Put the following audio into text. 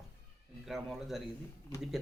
గ్రామంలో జరిగింది. ఇది.